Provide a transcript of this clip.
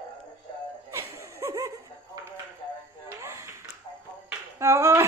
Oh.